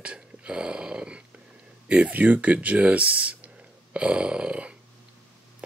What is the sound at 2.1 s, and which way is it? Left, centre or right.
Speech, right.